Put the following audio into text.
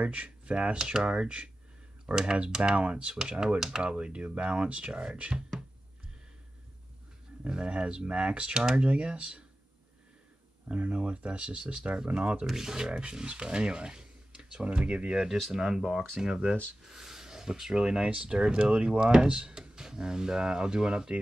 Fast charge, or it has balance, which I would probably do balance charge. And then it has max charge, I guess. I don't know if that's just the start, but I'll have to read the directions. But anyway, just wanted to give you just an unboxing of this. Looks really nice durability wise, and I'll do an update.